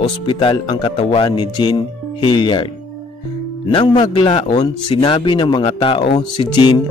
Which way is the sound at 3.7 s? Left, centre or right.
Centre.